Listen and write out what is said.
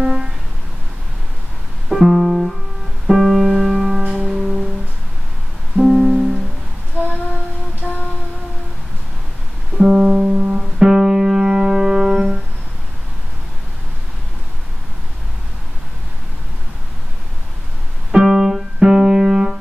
(no speech)